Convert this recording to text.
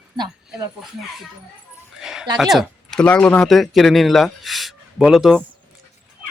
না, এবার প্রশ্ন উত্তর দেবো। লাগলো? আচ্ছা, তো লাগলো না হাতে, কেড়ে নিয়ে নিলা। বলো তো।